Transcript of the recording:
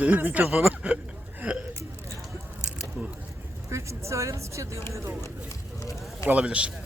Mikrofonu. Böyle söylemesi bir şey duyulmuyor da olabilir. Olabilir.